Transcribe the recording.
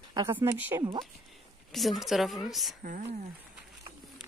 Arkasında bir şey mi var? Bizim fotoğrafımız. Ha.